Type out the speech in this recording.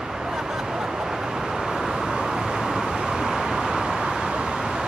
(no speech)